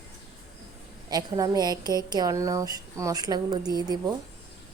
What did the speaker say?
এখন আমি একে একে অন্য মশলাগুলো দিয়ে দেব।